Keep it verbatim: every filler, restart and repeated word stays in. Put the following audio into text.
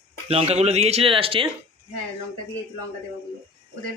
লঙ্কাগুলো দিয়েছিলে লাস্টে? হ্যাঁ, লঙ্কা দিয়ে, লঙ্কা দেওয়াগুলো ওদের।